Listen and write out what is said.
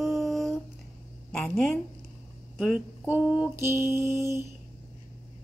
나는 물고기.